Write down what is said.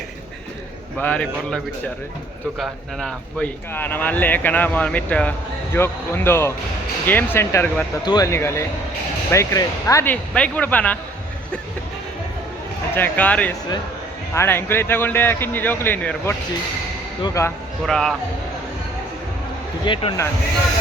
ಬಾರಿ ಪೊರ್ಲ ಪಿಕ್ಚರ್. ತೂಕ ನನ ಪೊಯ್. ನಮ್ಮ ಅಲ್ಲೇ ಕಣ ಮಿಟ್ ಜೋಕ್ ಒಂದು ಗೇಮ್ ಸೆಂಟರ್ಗೆ ಬತ್ತ ತೂವಲ್ಲಿಗಲೆ ಬೈಕ್ ರೇ ಆದಿ ಬೈಕ್ ಬಿಡಪಾನ. ಅಂಚ ಕಾರ್ ರೇಸ್ ಆಡ ಎಂಕುಲೆ ತಗೊಂಡೆ ಕಿಂಜಿ ಜೋಕುಲೇನು ಬೇರೆ ಬೊಡ್ಚಿ. ತೂಕ ಪೂರಾ ಟಿಕೆಟ್ ಉಂಡ.